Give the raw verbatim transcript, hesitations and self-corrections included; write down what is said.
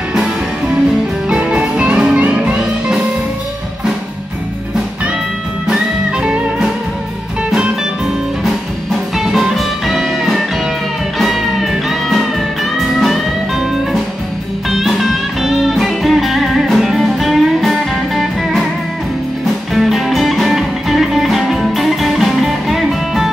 (no speech)